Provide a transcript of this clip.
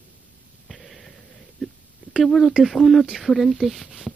Qué bueno que fue uno diferente.